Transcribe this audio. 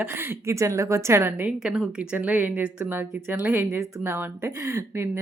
కిచెన్లోకి వచ్చాడండి. ఇంకా నువ్వు కిచెన్లో ఏం చేస్తున్నావు? కిచెన్లో ఏం చేస్తున్నావు అంటే నేను.